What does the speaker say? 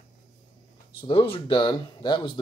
So those are done. That was the